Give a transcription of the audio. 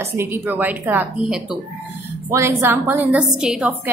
Facility provide कराती है। तो for example in the state of